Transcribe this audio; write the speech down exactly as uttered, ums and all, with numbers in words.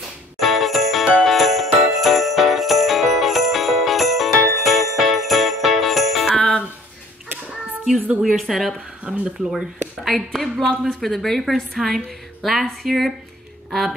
Um, excuse the weird setup, I'm in the floor. I did Vlogmas for the very first time last year. Um,